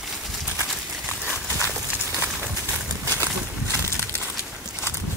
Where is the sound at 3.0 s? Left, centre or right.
Right.